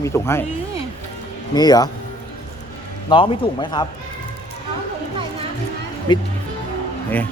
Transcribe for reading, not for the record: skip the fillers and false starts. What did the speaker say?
มีถุงให้ มีเหรอ น้องมีถุงไหมครับ เอาถุงใส่น้ำไหม มี นี่